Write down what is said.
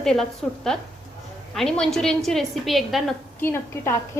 तेलात सुटतात. आणि मंचुरियनची रेसिपी एकदा नक्की नक्की टाकेल.